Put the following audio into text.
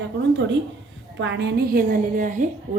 कडून थोडी पाण्याने हे झालेले आहे.